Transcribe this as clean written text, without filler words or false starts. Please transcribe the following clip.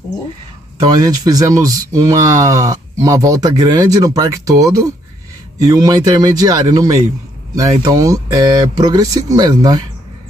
Então a gente fizemos uma volta grande no parque todo e uma intermediária no meio, né? Então é progressivo mesmo, né?